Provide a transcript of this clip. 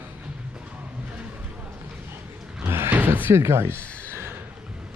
That's it, guys.